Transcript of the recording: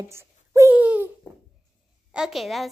Whee! Okay, that was.